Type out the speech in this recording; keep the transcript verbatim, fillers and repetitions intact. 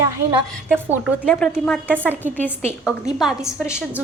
आहे ना, त्या फोटोतल्या प्रतिमा आत्यासारखी दिसते, अगदी बावीस वर्ष.